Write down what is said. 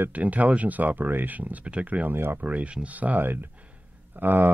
Intelligence operations, particularly on the operations side,